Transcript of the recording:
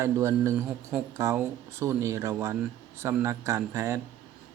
ด่วน 1669 ศูนย์เอราวัณ สำนักการแพทย์